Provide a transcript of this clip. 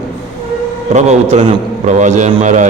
പ്രപൗത്രനും പ്രവാചകന്മാരായ.